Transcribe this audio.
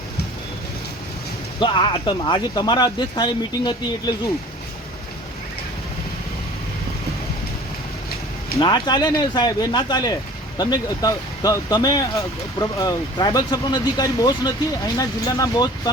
તો આ આજે તમારા અધ્યક્ષ સ્થાને મિટિંગ હતી એટલે શું ના ચાલે ને સાહેબ? એ ના ચાલે. તમે ટ્રાઇબલ સબન અધિકારી બોસ નથી? અહીંના જિલ્લાના બોસ.